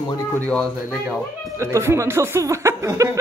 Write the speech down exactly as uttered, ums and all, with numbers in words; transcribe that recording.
Simone Curiosa, é legal. Eu tô filmando seu sovaco.